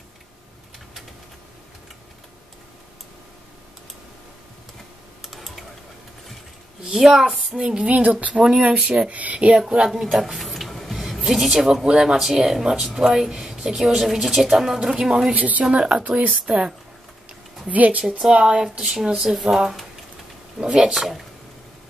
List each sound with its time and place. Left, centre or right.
5.2 s typing: centre
6.8 s speech: centre
7.8 s speech: right
8.4 s speech: centre
10.1 s speech: centre
15.3 s a woman's voice: right
18.3 s speech: centre
19.0 s speech: centre